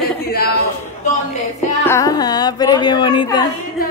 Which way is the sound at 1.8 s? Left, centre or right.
Centre.